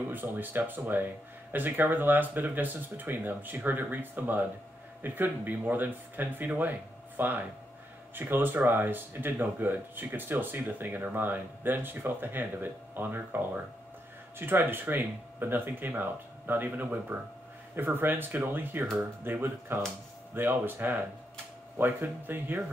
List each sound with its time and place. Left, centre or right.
0.1 s speech: right
14.4 s speech: right